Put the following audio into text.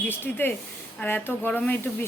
বৃষ্টিতে আর এত গরমে একটু।